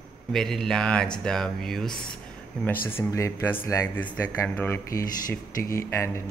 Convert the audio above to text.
Very large the views, you must simply press like this the control key, shift key and